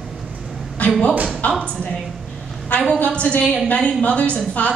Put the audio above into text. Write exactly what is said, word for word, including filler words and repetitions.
I woke up today. I woke up today and many mothers and fathers.